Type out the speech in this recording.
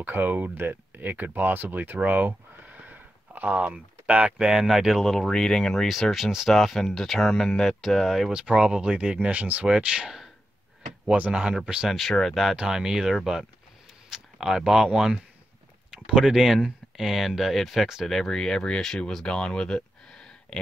Code that it could possibly throw. Back then I did a little reading and research and stuff and determined that it was probably the ignition switch. Wasn't 100% sure at that time either, but I bought one, put it in, and it fixed it. Every issue was gone with it.